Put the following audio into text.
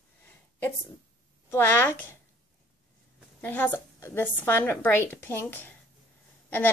It's black. It has this fun bright pink, and then